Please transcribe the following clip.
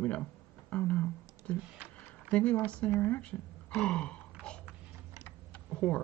We know. Oh no. I think we lost the interaction. Whore.